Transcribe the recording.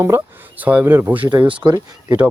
আমরা সয়াবিনের ভুসিটা ইউজ করি, এটাও।